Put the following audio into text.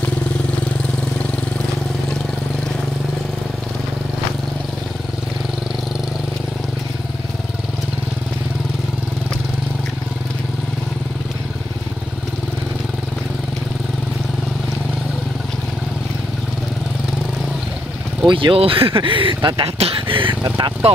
Ua yog, tav tav toj, tav tav toj.